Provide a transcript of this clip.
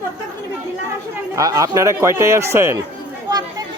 আপনারা কয়টায় আসছেন?